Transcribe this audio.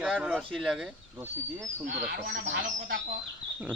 রশি লাগে। রশি দিয়ে সুন্দর একটা। ভালো কথা।